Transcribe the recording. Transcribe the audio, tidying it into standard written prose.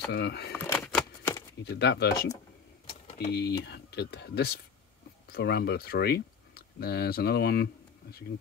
So he did that version. He did this for Rambo 3. There's another one, as you can